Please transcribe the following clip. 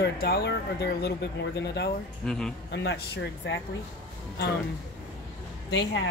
A dollar or they're a little bit more than a dollar. I'm not sure exactly. Okay. They have.